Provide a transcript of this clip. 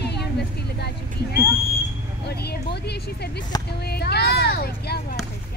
University लगा चुकी है और ये बहुत ही अच्छी सर्विस करते हुए, क्या बात है, क्या बात है।